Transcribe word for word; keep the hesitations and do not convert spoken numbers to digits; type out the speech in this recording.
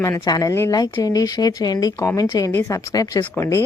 మన ఛానల్ని లైక్ చేయండి, షేర్ చేయండి, కామెంట్ చేయండి, సబ్స్క్రైబ్ చేసుకోండి.